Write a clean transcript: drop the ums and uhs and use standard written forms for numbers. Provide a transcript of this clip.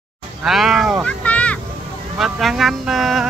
Nào, mình đang ăn.